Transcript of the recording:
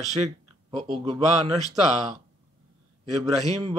عاشق په عقبا نشتا. ابراهیم.